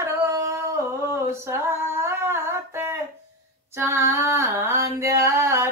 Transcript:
रो सात चांद्या।